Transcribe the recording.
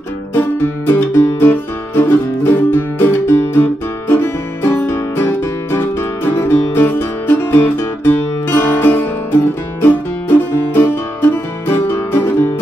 (no speech)